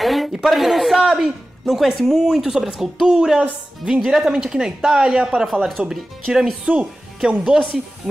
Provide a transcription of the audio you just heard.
E para quem não sabe, não conhece muito sobre as culturas, vim diretamente aqui na Itália para falar sobre tiramisu, que é um doce